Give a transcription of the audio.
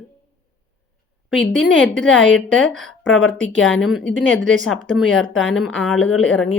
അപ്പം ഇതിനെതിരായിട്ട് പ്രവർത്തിക്കാനും ഇതിനെതിരെ ശബ്ദമുയർത്താനും ആളുകൾ ഇറങ്ങി.